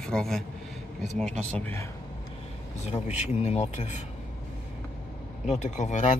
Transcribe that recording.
Cyfrowy, więc można sobie zrobić inny motyw. Dotykowe radio.